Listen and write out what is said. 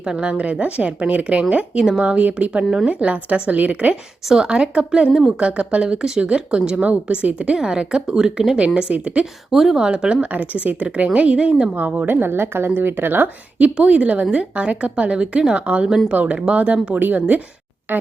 பண்ணலாங்கிறத share பண்ணியிருக்கிறேங்க. இந்த மாவு எப்படி பண்ணணும்னு லாஸ்ட்டாக சொல்லியிருக்கிறேன். ஸோ அரை கப்ல இருந்து முக்கால் கப் அளவுக்கு சுகர், கொஞ்சமாக உப்பு சேர்த்துட்டு அரை கப் உருக்குன்னு வெண்ணெய் சேர்த்துட்டு ஒரு வாழைப்பழம் அரைச்சி சேர்த்துருக்குறேங்க. இதை இந்த மாவோட நல்லா கலந்து விட்டுறலாம். இப்போது இதில் வந்து அரை கப் அளவுக்கு நான் ஆல்மண்ட் பவுடர், பாதாம் பொடி வந்து ஆட்